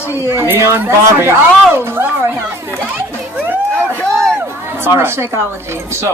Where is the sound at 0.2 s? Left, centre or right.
Right.